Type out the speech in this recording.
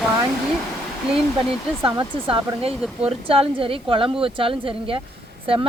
வாங்கி க்ளீன் பண்ணிவிட்டு சமைச்சு சாப்பிடுங்க. இது பொரிச்சாலும் சரி, குழம்பு வச்சாலும் சரிங்க, செம்ம.